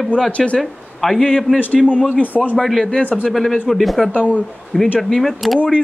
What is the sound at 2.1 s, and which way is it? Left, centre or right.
Speech, left.